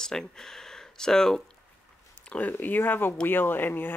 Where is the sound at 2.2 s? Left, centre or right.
Left.